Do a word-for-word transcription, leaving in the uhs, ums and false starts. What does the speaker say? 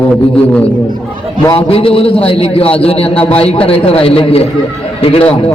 बॉबी देओल, बॉबी देवलच राहिले की अजून यांना बाई करायचं राहिले की. इकडं.